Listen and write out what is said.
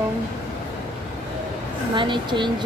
Money changer.